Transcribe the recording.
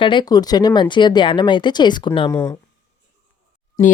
అక్కడే కూర్చొని మంచిగా ధ్యానం అయితే చేసుకున్నాము.